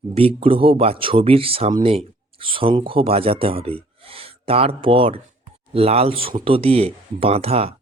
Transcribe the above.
বিগ্রহ বা ছবির সামনে শঙ্খ বাজাতে হবে। তারপর লাল সুতো দিয়ে বাঁধা।